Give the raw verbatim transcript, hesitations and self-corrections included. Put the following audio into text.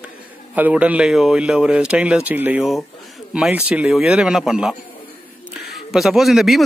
அது உடன்லையோ இல்லை ஒரு ஸ்டெயின்லெஸ் ஸ்டீல்லையோ மைல்ட் ஸ்டீல்லையோ எதில் வேணால் பண்ணலாம். இப்போ சப்போஸ் இந்த பீமை.